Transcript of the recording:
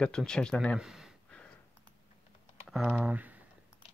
To change the name.